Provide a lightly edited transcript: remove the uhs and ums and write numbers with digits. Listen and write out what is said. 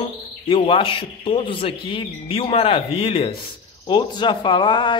Eu acho todos aqui mil maravilhas. Outros já falam, ah,